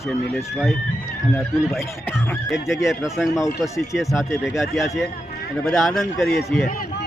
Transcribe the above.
છે નિલેશભાઈ અને અતુલભાઈ એક જગ્યાએ પ્રસંગમાં ઉપસ્થિત છે, સાથે ભેગા થયા છે અને બધા આનંદ કરીએ છીએ.